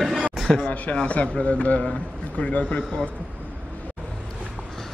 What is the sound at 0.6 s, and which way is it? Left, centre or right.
A man's voice, left.